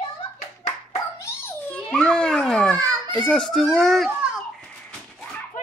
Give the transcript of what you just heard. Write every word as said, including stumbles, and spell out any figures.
Yeah. Is that Stuart?